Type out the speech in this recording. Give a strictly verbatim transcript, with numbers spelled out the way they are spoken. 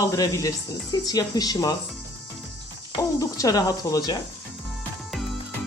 Kaldırabilirsiniz. Hiç yapışmaz. Oldukça rahat olacak.